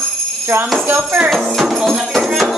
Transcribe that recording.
Drums go first. Hold up your drum.